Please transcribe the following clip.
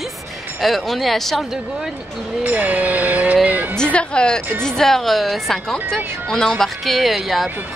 On est à Charles de Gaulle, il est 10h50. On a embarqué il y a à peu près